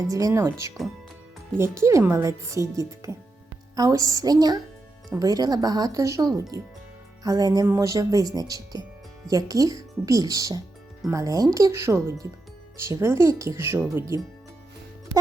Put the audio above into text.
Дзвіночку. Які ви молодці, дітки! А ось свиня вирила багато жолудів, але не може визначити, яких більше – маленьких жолудів чи великих жолудів.